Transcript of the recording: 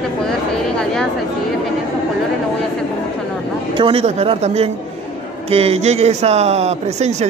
De poder seguir en Alianza y seguir defendiendo sus colores, lo voy a hacer con mucho honor, ¿no? Qué bonito esperar también que llegue esa presencia.